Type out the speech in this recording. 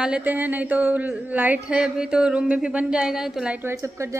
लेते हैं, नहीं तो लाइट है अभी तो रूम में भी बन जाएगा, तो लाइट वाइट सब कट जाएगा।